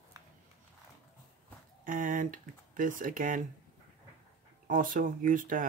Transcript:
And this again, also used a